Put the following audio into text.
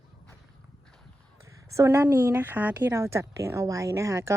ส่วนด้านนี้นะคะที่เราจัดเรียงเอาไว้นะคะก็